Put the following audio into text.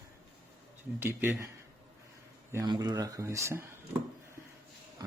ডিপে এই আমগুলো রাখা হয়েছে।